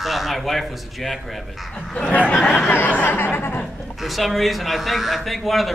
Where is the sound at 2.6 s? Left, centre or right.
Left.